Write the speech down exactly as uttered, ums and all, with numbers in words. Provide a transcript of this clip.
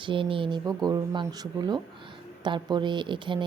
নিয়ে নিব গরুর মাংসগুলো। তারপরে এখানে।